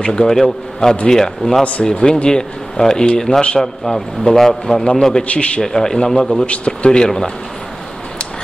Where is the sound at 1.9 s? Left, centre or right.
Centre.